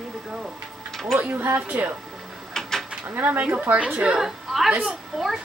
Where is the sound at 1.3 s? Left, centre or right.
Right.